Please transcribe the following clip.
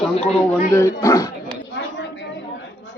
શંકરો વંદે.